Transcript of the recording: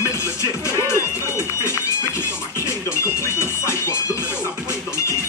Legit, fit. The king of my kingdom, complete the cipher. The lyrics I bring them keep.